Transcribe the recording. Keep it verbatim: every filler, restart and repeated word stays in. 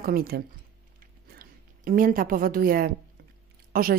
Znakomity. Mięta powoduje orzeźwienie.